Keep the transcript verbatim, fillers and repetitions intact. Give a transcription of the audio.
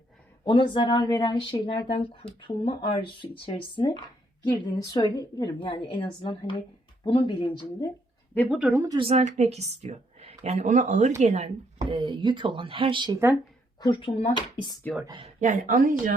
Ona zarar veren şeylerden kurtulma arzusu içerisine girdiğini söyleyebilirim. Yani en azından hani bunun bilincinde ve bu durumu düzeltmek istiyor. Yani ona ağır gelen, e, yük olan her şeyden kurtulmak istiyor. Yani anlayacağınız